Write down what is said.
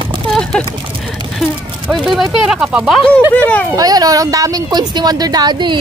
Uy, may pera ka pa ba? Oo, pera. Ayun, oh, ang daming coins ni Wonder Daddy.